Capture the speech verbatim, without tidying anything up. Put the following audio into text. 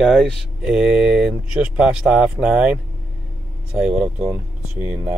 Guys, um, just past half nine. Tell you what I've done between now.